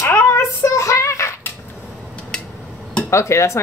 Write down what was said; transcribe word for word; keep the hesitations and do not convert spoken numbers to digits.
Oh, it's so hot! Okay, that's not